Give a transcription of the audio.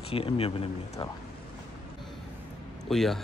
100% ترى. ويا.